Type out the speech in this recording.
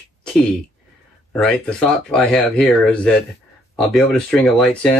T. All right, the thought I have here is that I'll be able to string the lights in.